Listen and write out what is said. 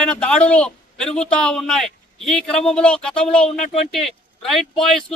దాడులు పెరుగుతా ఉన్నాయి. ఈ క్రమంలో గతంలో ఉన్నటువంటి బ్రైట్ బాయ్స్ కు